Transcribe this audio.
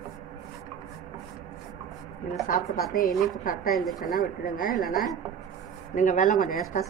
நீங்கள் சாப்பிட்டு பார்த்து இனிப்பு கரெக்டாக இருந்துச்சுன்னா விட்டுடுங்க, இல்லைன்னா நீங்கள் வெல்லம் கொஞ்சம் எக்ஸ்ட்ரா.